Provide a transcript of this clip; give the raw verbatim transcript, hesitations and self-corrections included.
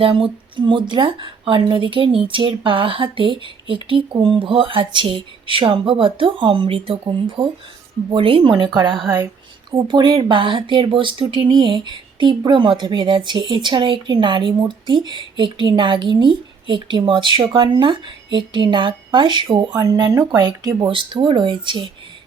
মুদ্রা, অন্যদিকে নিচের বাঁ হাতে একটি কুম্ভ আছে, সম্ভবত অমৃত কুম্ভ বলেই মনে করা হয়। উপরের বাঁ হাতের বস্তুটি নিয়ে তীব্র মতভেদ আছে। এছাড়া একটি নারী মূর্তি, একটি নাগিনী, একটি মৎস্যকন্যা, একটি নাগপাশ ও অন্যান্য কয়েকটি বস্তুও রয়েছে।